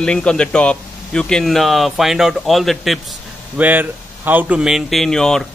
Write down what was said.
Link on the top. You can find out all the tips where how to maintain your